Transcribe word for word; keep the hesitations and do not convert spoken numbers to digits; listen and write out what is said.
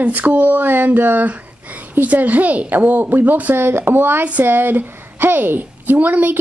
In school, and uh, he said, hey, well, we both said, well, I said, hey, you want to make